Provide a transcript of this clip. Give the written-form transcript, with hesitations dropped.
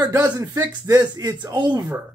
Doesn't fix this, it's over.